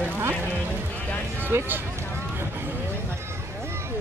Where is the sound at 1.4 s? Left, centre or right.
Right.